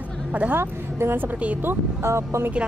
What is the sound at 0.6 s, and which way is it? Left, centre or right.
A woman's voice, right.